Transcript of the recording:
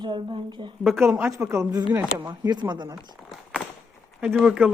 Güzel bence. Bakalım, aç bakalım. Düzgün aç ama. Yırtmadan aç. Hadi bakalım.